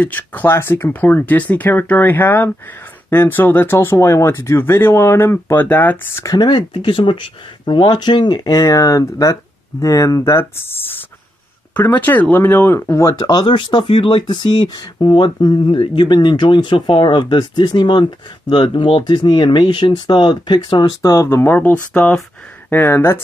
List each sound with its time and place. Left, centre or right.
0.0 s speech: left
6.3 s speech: left
13.2 s speech: left
21.0 s speech: left
21.5 s speech: left